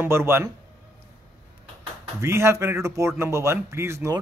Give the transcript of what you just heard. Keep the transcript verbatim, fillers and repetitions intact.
Number one. We have connected to port number one. Please note.